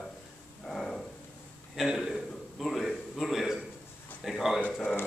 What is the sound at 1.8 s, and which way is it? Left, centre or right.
Speech, centre.